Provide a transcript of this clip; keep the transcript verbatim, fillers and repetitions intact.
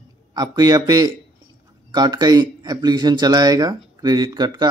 आपको यहाँ पे कार्ड का एप्लीकेशन चला आएगा, क्रेडिट कार्ड का।